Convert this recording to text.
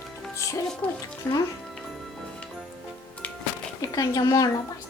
Şöyle koyduk mu? İlk önce morla başlayalım.